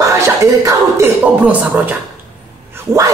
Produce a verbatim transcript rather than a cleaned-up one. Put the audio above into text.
Acha e karote o bron sabrocha. Why?